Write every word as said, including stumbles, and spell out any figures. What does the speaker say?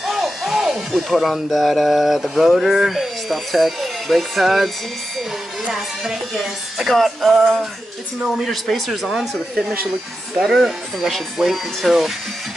We put on that uh, the rotor, StopTech brake pads. I got uh, fifteen millimeter spacers on, so the fitment should look better. I think I should wait until